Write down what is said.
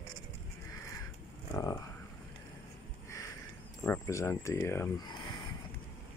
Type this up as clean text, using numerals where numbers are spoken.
Represent the